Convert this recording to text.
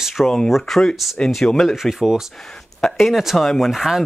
Strong recruits into your military force in a time when hand